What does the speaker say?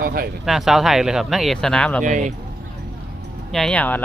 นางสาวไทยเลยครับนางเอกสนามเหรอมื้อนี้ ใหญ่ยาว.